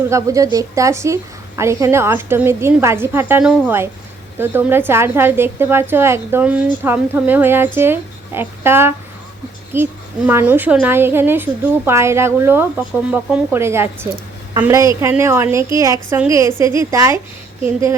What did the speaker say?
দুর্গাপুজো দেখতে আসি। আর এখানে অষ্টমীর দিন বাজি ফাটানোও হয়। তো তোমরা চারধার দেখতে পাচ্ছ একদম থমথমে হয়ে আছে, একটা কি মানুষও নাই এখানে, শুধু পায়রাগুলো বকম বকম করে যাচ্ছে। আমরা এখানে অনেকেই একসঙ্গে এসেছি তাই কিন্তু।